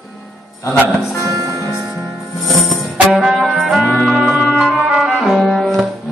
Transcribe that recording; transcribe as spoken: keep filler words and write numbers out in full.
Тональность, пожалуйста.